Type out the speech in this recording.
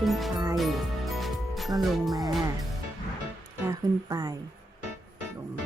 ขึ้นไป ก็ลงมา 5ขึ้นไป ลงมา